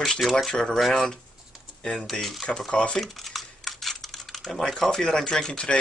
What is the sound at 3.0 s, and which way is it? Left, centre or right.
Computer keyboard, centre.